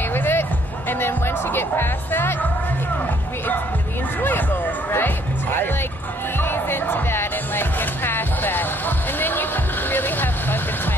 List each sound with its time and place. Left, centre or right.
0.1 s music: left
4.2 s music: left